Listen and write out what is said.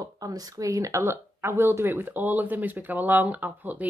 Up on the screen, I will do it with all of them as we go along. I'll put the